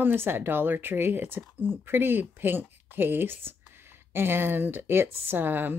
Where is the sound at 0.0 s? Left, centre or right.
Right.